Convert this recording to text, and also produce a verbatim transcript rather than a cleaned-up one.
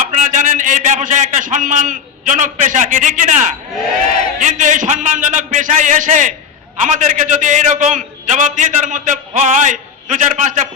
আপনারা জানেন, এই ব্যবসা একটা সম্মানজনক পেশা, কি ঠিক কিনা? কিন্তু এই সম্মানজনক পেশায় এসে আমাদেরকে যদি এইরকম জবাবদিহিতার মধ্যে হয়, দু চার পাঁচটা।